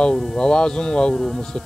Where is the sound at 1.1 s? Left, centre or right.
Centre.